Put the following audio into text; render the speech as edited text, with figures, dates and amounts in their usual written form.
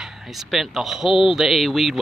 I spent the whole day weed